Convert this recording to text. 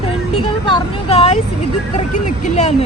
തെണ്ടികൾ പറഞ്ഞു ഗായ്സ്, ഇത് ഇത്രയ്ക്ക് നിക്കില്ല.